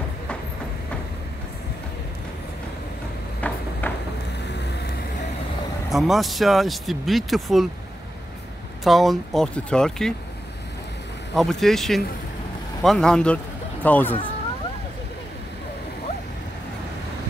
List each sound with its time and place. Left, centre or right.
3.3 s a sound: centre
4.5 s music: left
5.9 s speech: centre
8.8 s speech: centre
11.3 s speech: centre